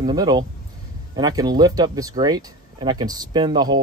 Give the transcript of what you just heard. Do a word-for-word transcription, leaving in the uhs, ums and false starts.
In the middle, and I can lift up this grate and I can spin the whole